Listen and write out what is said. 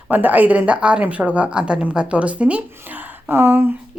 ಒಂದು 5ರಿಂದ 6 ನಿಮಿಷ ಒಳಗೆ ಅಂತ ನಿಮ್ಗೆ ತೋರಿಸ್ತೀನಿ.